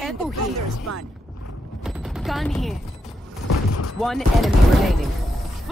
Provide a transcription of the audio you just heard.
Gun here. One enemy remaining.